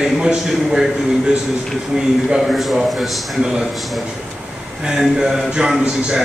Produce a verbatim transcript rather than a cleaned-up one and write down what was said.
A much different way of doing business between the governor's office and the legislature. And uh, John was exactly.